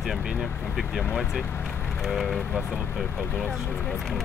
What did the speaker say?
Suntem bine, un pic de emoții. Vă salut călduros și vă spun.